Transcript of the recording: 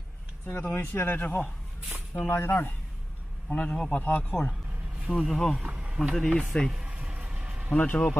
这个东西卸下来之后，扔垃圾袋里，完了之后把它扣上，扣上之后往这里一塞，完了之后把。